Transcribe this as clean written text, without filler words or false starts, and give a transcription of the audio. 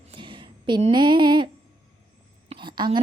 പിന്നെ അങ്ങനെ.